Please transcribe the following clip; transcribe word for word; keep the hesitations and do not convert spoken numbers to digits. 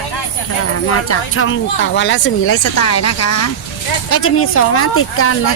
ค่ะมาจากช่องป่าวารัศมีไลฟ์สไตล์นะคะ ก็จะมีสองร้านติดกันนะ